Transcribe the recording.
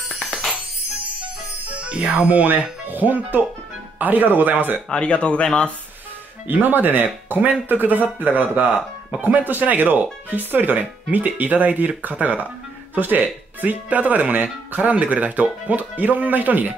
いや、もうね、ほんと、ありがとうございます。ありがとうございます。今までね、コメントくださってた方とか、まあ、コメントしてないけど、ひっそりとね、見ていただいている方々、そして、ツイッターとかでもね、絡んでくれた人、ほんといろんな人にね、